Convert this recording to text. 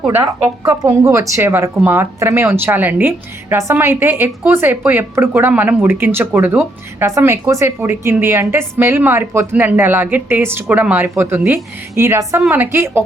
కూడా ఒక్క పొంగు వచ్చే వరకు మాత్రమే ఉంచాలండి. రసం అయితే ఎక్కువసేపు ఎప్పుడు కూడా మనం ఉడికించకూడదు. రసం ఎక్కువసేపు ఉడికింది అంటే స్మెల్ మారిపోతుంది అండ్ అలాగే టేస్ట్ కూడా మారిపోతుంది. ఈ రసం మనకి